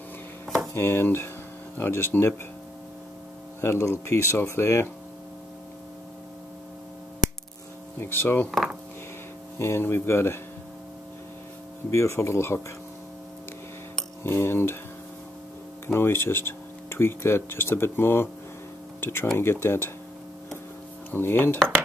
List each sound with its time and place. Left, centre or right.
0.7 s speech: left
3.6 s speech: left
8.0 s speech: left
8.5 s speech: centre
9.6 s speech: left
11.9 s speech: left
14.2 s speech: left
15.9 s speech: left
21.1 s speech: left